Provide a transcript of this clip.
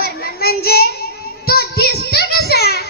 वर्णन म्हणजे तो दिसतो कसा?